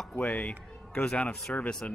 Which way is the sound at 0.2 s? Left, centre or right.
Left.